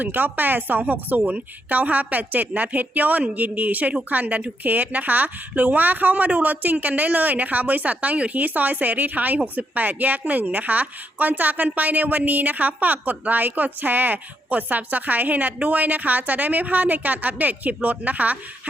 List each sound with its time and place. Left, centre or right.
0.0 s a woman's voice: right